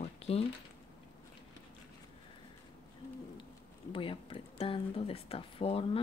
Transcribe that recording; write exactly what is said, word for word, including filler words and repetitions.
Aquí voy apretando de esta forma.